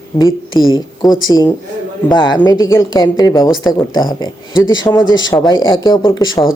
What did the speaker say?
বৃত্তি, কোচিং বা মেডিকেল ক্যাম্পের ব্যবস্থা করতে হবে। যদি সমাজের সবাই একে অপরকে।